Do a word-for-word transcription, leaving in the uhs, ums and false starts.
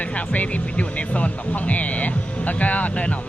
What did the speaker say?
คาเฟ่ที่อยู่ในโซนแบบห้องแอร์แล้วก็เดินออก